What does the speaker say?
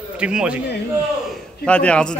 ཀྲིང་མོ་ཞིག་ད་དེ་ང་ཚོ།